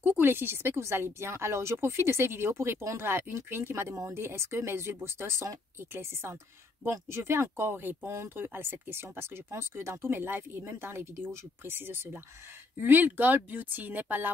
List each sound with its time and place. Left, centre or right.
0.2 s speech: right
6.8 s speech: right